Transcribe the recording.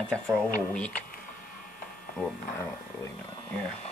Like that for over a week. Or I don't really know. Yeah.